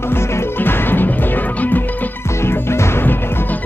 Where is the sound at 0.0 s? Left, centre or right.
Left.